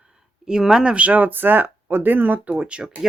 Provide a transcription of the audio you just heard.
І в мене вже оце один моточок. Я